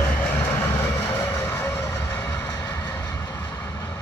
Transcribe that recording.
(no speech)